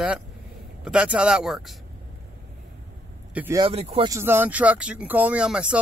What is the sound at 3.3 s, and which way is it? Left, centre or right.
Speech, centre.